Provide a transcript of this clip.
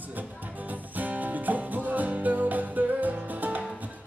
You come pulling down the dirt.